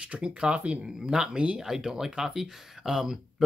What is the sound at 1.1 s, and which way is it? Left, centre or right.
Speech, right.